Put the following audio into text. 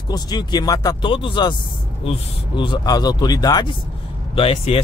Consistia em quê? Matar todas as autoridades da SS.